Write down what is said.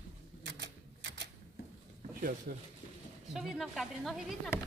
Сейчас. Что видно в кадре? Ноги видно?